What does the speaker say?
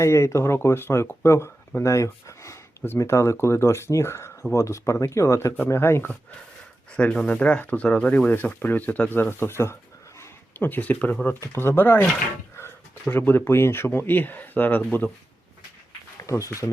Я її того року весною купив, ми нею змітали, коли дощ, сніг, воду з парників, вона така м'ягенька, сильно не дре. Тут зараз зарівується в пилюці, так зараз то все. Ну, ті всі перегородки позабираю. Тут вже буде по-іншому, і зараз буду то все.